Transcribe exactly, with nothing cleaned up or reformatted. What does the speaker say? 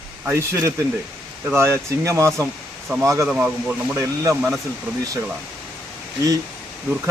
ഐശ്വര്യത്തിന്റെ ഇതായ ചിങ്ങമാസം സമാഗതമാകുമ്പോൾ നമ്മുടെ എല്ലാം മനസ്സിൽ പ്രതീക്ഷകളാണ്. ഈ ദുർഘ.